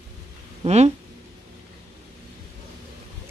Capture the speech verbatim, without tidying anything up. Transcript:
Ừ.